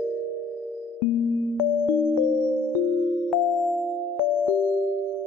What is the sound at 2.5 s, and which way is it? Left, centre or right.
Music, left.